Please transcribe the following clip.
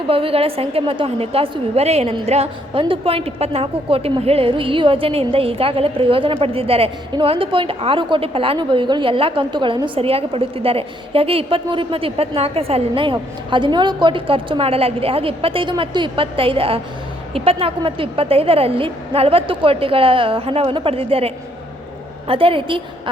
ಫಲಾನುಭವಿಗಳ ಸಂಖ್ಯೆ ಮತ್ತು ಹಣಕಾಸು ವಿವರ ಏನಂದ್ರೆ, 1.24 ಕೋಟಿ ಮಹಿಳೆಯರು ಈ ಯೋಜನೆಯಿಂದ ಈಗಾಗಲೇ ಪ್ರಯೋಜನ ಪಡೆದಿದ್ದಾರೆ. ಇನ್ನು 1.6 ಕೋಟಿ ಫಲಾನುಭವಿಗಳು ಎಲ್ಲ ಕಂತುಗಳನ್ನು ಸರಿಯಾಗಿ ಪಡೆಯುತ್ತಿದ್ದಾರೆ. ಹಾಗೆ 23 ಮತ್ತು 24 ಸಾಲಿನ 17 ಕೋಟಿ ಖರ್ಚು ಮಾಡಲಾಗಿದೆ. ಹಾಗೆ 25 ಮತ್ತು 25, 24 ಮತ್ತು 25ರಲ್ಲಿ 40 ಕೋಟಿಗಳ ಹಣವನ್ನು ಪಡೆದಿದ್ದಾರೆ. ಅದೇ ರೀತಿ.